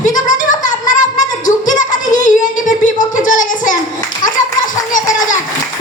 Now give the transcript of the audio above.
কিন্তু প্রতিপক্ষ, আপনারা আপনাদের যুক্তি দেখাতে গিয়ে ইউএনডিপির বিপক্ষে চলে গেছেন। আচ্ছা, প্রসঙ্গে ফেরা যাক।